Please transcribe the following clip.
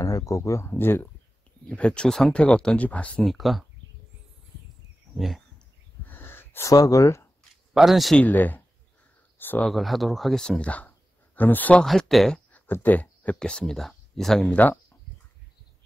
할 거고요. 이제 배추 상태가 어떤지 봤으니까, 예, 수확을 빠른 시일 내에 수확을 하도록 하겠습니다. 그러면 수확할 때 그때 뵙겠습니다. 이상입니다.